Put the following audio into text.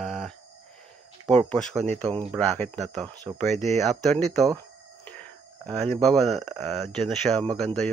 Purpose ko nitong bracket na to. So pwede after nito, halimbawa dyan na siya maganda.